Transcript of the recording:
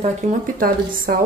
Tá aqui uma pitada de sal.